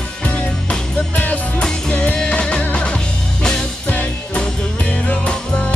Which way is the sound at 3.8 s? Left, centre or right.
Left.